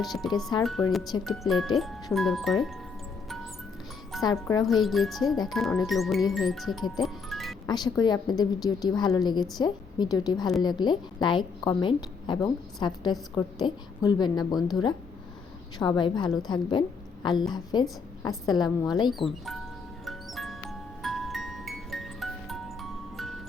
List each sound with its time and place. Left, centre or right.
0.0 s speech: centre
4.3 s a woman's voice: centre
4.6 s speech: centre
6.9 s music: centre
7.7 s a woman's voice: centre
20.1 s music: centre